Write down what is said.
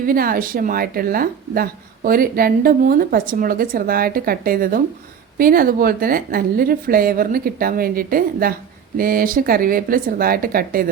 എരിവിനാവശ്യമായിട്ടുള്ള ഒരു 2-3 പച്ചമുളക് ചെറുതായിട്ട് കട്ട് ചെയ്തതും പിന്നെ അതുപോലെ തന്നെ നല്ലൊരു ഫ്ലേവറിന് കിട്ടാൻ വേണ്ടിയിട്ട് ലേശം കറിവേപ്പില ചെറുതായിട്ട് കട്ട് ചെയ്തതും.